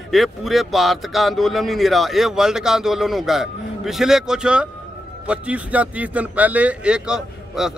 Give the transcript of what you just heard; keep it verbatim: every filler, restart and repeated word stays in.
ये पूरे भारत का आंदोलन ही नहीं रहा, ये वर्ल्ड का आंदोलन हो गया है। पिछले कुछ पच्चीस या तीस दिन पहले एक।